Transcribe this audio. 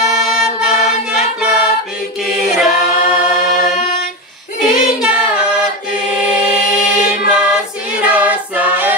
Banyaklah pikiran hingga hati masih rasa.